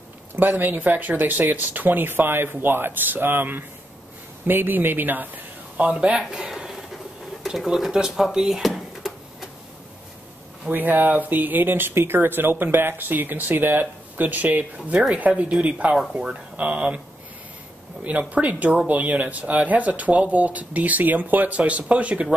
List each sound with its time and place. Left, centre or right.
0.4 s speech: right; by 8.1 s centre
8.3 s a sound: centre
10.7 s speech: right
16.1 s speech: centre
16.5 s speech: right
18.3 s speech: right